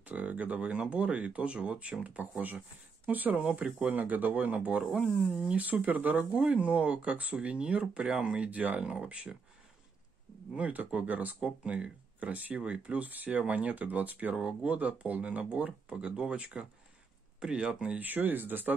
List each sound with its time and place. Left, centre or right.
0.0 s speech: right
3.1 s speech: right
5.3 s speech: centre
5.6 s speech: right
10.5 s speech: right
17.9 s speech: right